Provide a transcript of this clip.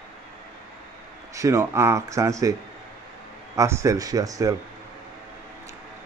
She nuh ask and seh a sell she a sell.